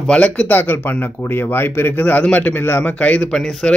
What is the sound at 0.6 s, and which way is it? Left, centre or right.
Speech, left.